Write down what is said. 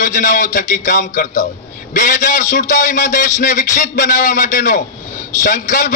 યોજનાઓ થકી કામ કરતા હોય. 2047માં દેશને વિકસિત બનાવવા માટેનો સંકલ્પ.